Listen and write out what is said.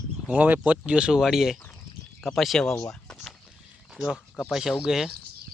હું હવે પહોંચી ગયો છું વાડીએ કપાસિયા વાવવા. જો કપાસિયા ઉગે છે.